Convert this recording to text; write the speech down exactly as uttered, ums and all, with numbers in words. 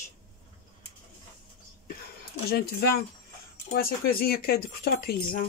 A gente vem com essa coisinha que é de cortar pizza.